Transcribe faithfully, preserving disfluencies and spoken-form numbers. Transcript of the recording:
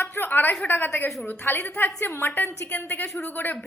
মাত্র আড়াইশো টাকা থেকে শুরু। থালিতে থাকছে মাটন, চিকেন থেকে শুরু করে।